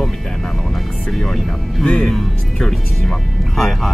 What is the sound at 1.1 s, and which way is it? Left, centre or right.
Speech, centre.